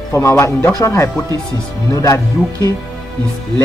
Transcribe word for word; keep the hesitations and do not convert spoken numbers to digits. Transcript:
From our induction hypothesis, we know that U K is less.